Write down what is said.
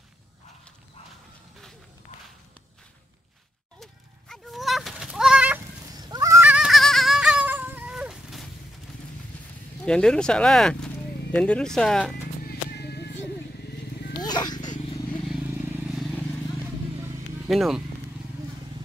Aduh, wah, wah. Jangan dirusak lah. Jangan dirusak. Minum.